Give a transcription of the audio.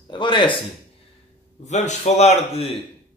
Agora é assim, vamos falar de